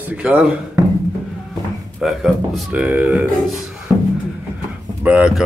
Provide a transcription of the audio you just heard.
To come back up the stairs. Back.